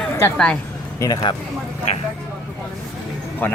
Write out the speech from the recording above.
จัดไป นี่นะครับอ่ะ